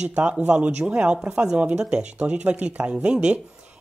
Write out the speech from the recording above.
Digitar o valor de R$ 1 para fazer uma venda teste. Então a gente vai clicar em vender.